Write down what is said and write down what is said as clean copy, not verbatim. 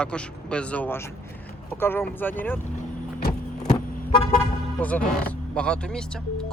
Також без зауважень. Покажу вам задній ряд. Позаду нас багато місця.